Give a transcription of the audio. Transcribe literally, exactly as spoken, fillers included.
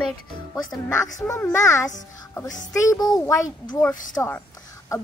Was the maximum mass of a stable white dwarf star. A